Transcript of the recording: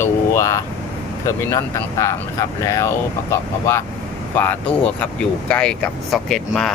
ตัว terminal ต่างๆนะครับ แล้วประกอบกับว่าฝาตู้ครับอยู่ใกล้กับซ็อกเก็ตมาก